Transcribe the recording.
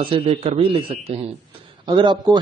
से देखकर भी लिख सकते हैं। अगर आपको।